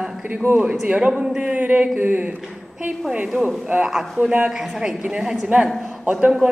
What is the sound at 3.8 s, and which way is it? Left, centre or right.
A woman's voice, centre.